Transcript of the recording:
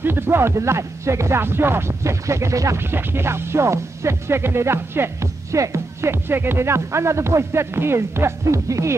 To the broad delight. Check it out, y'all. Checking it out, check it out, y'all. Checking it out, checking it out. Another voice that you hear is that to your ear.